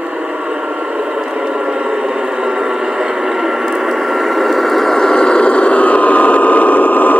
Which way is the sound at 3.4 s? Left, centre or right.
Centre.